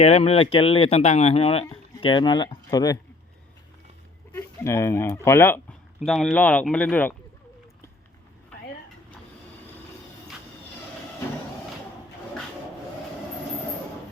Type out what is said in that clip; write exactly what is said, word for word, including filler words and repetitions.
แล้วมันละแกเลยตั้งๆมาไม่เอาละแกมาละโทษด้วย เออพอแล้วไม่ต้องล่อหรอกไม่เล่นด้วยหรอก ไปแล้ว